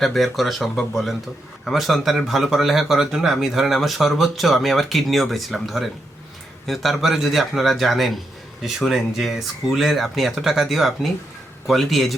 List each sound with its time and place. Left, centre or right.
0.0 s speech: centre